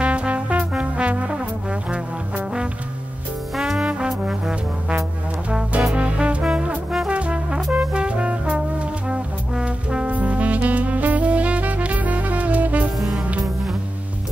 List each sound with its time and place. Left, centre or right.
0.0 s trombone: right
3.5 s trombone: centre
4.2 s brass instrument: centre
5.9 s music: right
7.1 s brass instrument: right
10.1 s music: right